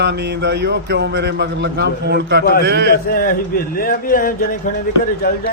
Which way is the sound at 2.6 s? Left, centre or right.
Right.